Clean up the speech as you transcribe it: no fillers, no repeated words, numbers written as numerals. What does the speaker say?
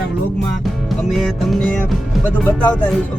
વ્લોગમાં અમે તમને બધું બતાવતા રહીશું.